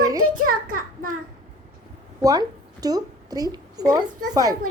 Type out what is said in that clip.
1 2 3 4 5.